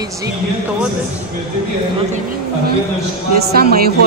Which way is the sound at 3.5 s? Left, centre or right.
Right.